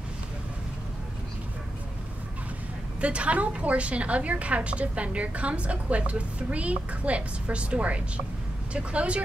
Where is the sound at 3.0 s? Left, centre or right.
Right.